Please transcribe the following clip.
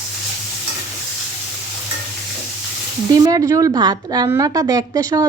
ডিমের ঝোল ভাত রান্নাটা দেখতে সহজ।